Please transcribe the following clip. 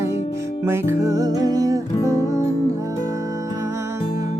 ไม่เคยเหินห่าง